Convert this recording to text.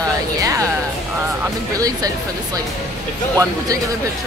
Yeah, I'm really excited for this like one particular picture.